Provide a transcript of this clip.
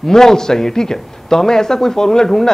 Moles चाहिए, ठीक है। तो हमें ऐसा कोई फॉर्मूला ढूंढना।